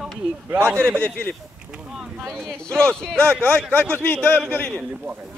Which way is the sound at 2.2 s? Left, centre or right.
Centre.